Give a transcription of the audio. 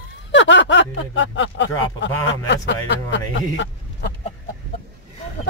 Drop a bomb, that's why he didn't want to eat.